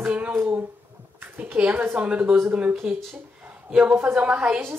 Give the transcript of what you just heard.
Pequeno, esse é o número 12 do meu kit. E eu vou fazer uma raiz de